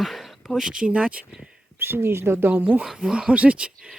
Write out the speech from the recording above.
Pościnać, przynieść do domu, włożyć.